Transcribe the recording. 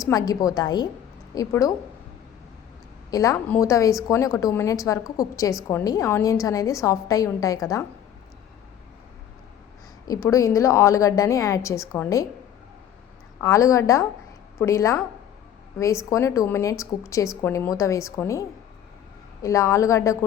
మగ్గిపోతాయి. ఇప్పుడు ఇలా మూత వేసుకొని ఒక 2 మినిట్స్ వరకు కుక్ చేసుకోండి. ఆనియన్స్ అనేది సాఫ్ట్ అయి ఉంటాయి కదా. ఇప్పుడు ఇందులో ఆలుగడ్డని యాడ్ చేసుకోండి. ఆలుగడ్డ ఇప్పుడు ఇలా వేసుకొని 2 మినిట్స్ కుక్ చేసుకోండి మూత వేసుకొని. ఇలా ఆలుగడ్డ.